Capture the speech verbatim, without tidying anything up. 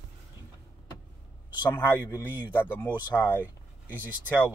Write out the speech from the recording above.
Somehow you believe that the Most High is his tail.